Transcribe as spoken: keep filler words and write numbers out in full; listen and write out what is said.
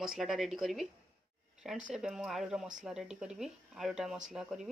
ମସଲାଟା ରେଡ଼ି କରିବି। ଫ୍ରେଣ୍ଡସ୍, ଏବେ ମୁଁ ଆଳୁର ମସଲା ରେଡ଼ି କରିବି। ଆଳୁଟା ମସଲା କରିବି।